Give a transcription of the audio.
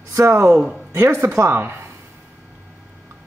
So, here's the problem.